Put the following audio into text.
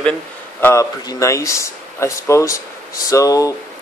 Pretty nice, I suppose. So.